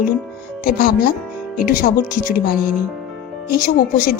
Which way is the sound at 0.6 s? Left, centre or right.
Left.